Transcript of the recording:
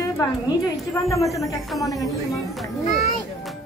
10番、21番でお待ちのお客様お願いいたします。はい。